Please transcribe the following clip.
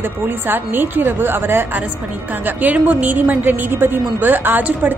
போலீசார் நேற்றிரவு அவரை அரெஸ்ட் பண்ணிருக்காங்க. எழும்பூர் நீதிமன்ற நீதிபதி முன்பு ஆஜர்படுத்த.